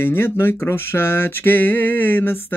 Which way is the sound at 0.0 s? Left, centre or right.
Left.